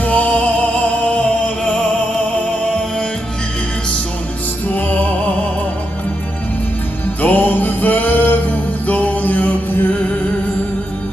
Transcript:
Voilà qui son histoire, dans le verre, dans pied.